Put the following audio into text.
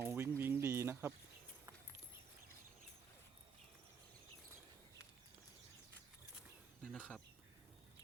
วิ้งวิ้งดีนะครับ นี่นะครับ